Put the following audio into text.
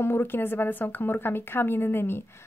Komórki nazywane są komórkami kamiennymi.